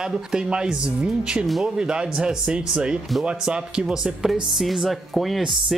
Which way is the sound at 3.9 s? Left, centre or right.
Centre.